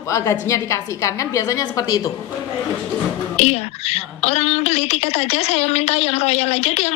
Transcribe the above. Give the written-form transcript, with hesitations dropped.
gajinya dikasihkan kan biasanya seperti itu. Iya, orang beli tiket aja saya minta yang royal aja dia.